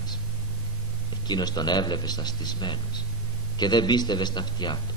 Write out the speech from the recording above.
Εκείνος τον έβλεπε σαστισμένος και δεν πίστευε στα αυτιά του.